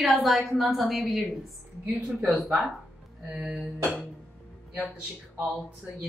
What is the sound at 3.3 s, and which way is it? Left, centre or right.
Music, centre.